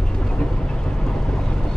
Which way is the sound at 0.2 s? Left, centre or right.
Centre.